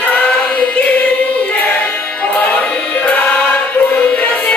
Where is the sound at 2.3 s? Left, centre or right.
Left.